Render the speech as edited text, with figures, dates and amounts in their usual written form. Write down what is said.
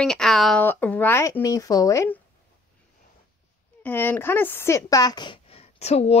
Bring our right knee forward and kind of sit back toward.